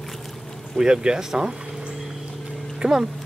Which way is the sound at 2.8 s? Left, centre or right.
Right.